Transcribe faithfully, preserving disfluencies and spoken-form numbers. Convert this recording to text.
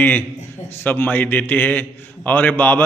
सब माई देते हैं और ये बाबा।